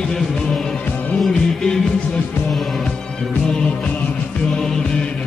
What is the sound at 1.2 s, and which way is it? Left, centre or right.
Music, centre.